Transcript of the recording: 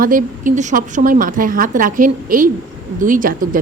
মহাদেব কিন্তু সব সময় মাথায় হাত রাখেন এই দুই জাতক।